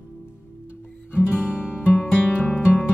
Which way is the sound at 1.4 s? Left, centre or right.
Centre.